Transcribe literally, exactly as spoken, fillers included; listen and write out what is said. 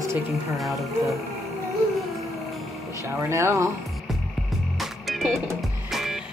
Taking her out of the, the shower now.